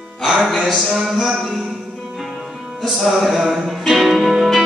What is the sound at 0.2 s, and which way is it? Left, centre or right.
Speech, centre.